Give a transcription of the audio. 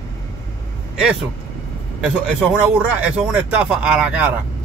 Eso es una burra, eso es una estafa a la cara.